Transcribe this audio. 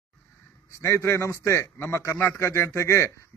ಸ್ನೇಹಿತರೆ ನಮಸ್ತೆ. ನಮ್ಮ ಕರ್ನಾಟಕ ಜನತೆಗೆ.